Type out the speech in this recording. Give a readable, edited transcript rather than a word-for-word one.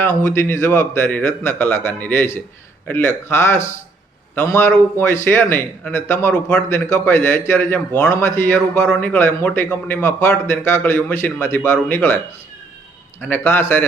સુધીની જવાબદારી રત્ન કલાકારની રહે છે. એટલે ખાસ તમારું કોઈ છે નહીં અને તમારું ફટ દઈને કપાઈ જાય. અત્યારે જેમ ભોણમાંથી એરું બારો નીકળે, મોટી કંપનીમાં ફટ દઈને કાકળિયું મશીનમાંથી બારું નીકળે અને કાં સારે.